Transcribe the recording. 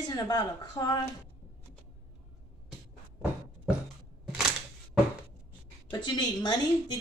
About a car, but you need money.